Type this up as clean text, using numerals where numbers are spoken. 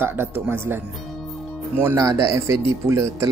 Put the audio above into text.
Datuk Mazlan. Mona dan Effendi pula telah